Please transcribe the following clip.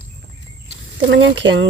แต่มันยังแข็ง